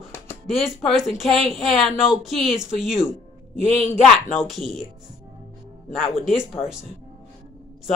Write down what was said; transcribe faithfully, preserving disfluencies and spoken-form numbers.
This person can't have no kids for you. You ain't got no kids. Not with this person. So.